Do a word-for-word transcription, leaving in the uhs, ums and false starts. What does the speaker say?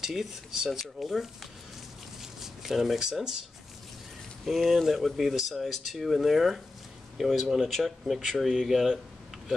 Teeth sensor holder. Kind of makes sense. And that would be the size two in there. You always want to check, make sure you got it.